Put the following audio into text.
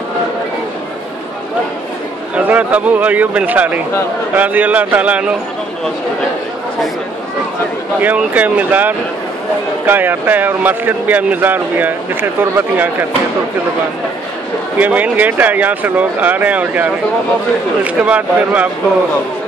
हज़रत अबू अय्यूब अंसारी रज़ी अल्लाह तआला अन्हु, ये उनके मज़ार का आता है और मस्जिद भी है, मज़ार भी है, जिसे तुरबत यहाँ कहते हैं तुर्की ज़बान में। ये मेन गेट है, यहाँ से लोग आ रहे हैं और जा रहे हैं। इसके बाद फिर आपको।